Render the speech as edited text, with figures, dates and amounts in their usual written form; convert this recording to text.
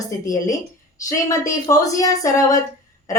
ಉಪಸ್ಥಿತಿಯಲ್ಲಿ ಶ್ರೀಮತಿ ಫೌಜಿಯಾ ಸರಾವತ್.